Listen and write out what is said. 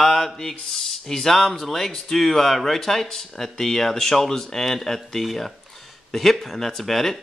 His arms and legs do rotate at the shoulders and at the hip, and that's about it.